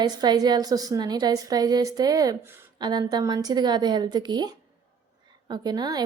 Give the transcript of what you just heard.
Rice fry చేయాల్సి వస్తుందని. Rice fry చేస్తే అదంత మంచిది కాదు హెల్త్కి, ఓకేనా?